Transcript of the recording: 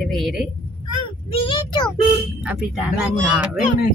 പേര്. അപ്പൊ ഇതാണ് ആ കാവ്.